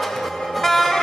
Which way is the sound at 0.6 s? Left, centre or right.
Centre.